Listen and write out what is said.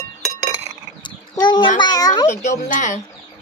នោះញ៉ាំបាយអស់ ជុំដែរ។